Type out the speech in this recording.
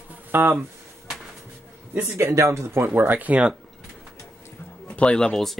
This is getting down to the point where I can't play levels.